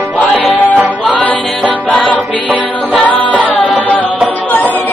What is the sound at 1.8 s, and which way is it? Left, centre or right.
Music, centre.